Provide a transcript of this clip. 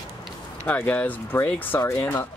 Alright guys, brakes are in.